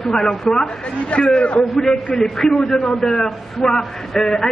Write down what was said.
À l'emploi, qu'on voulait que les primo-demandeurs soient